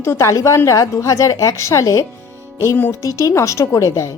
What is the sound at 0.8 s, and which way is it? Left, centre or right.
A woman's voice, left.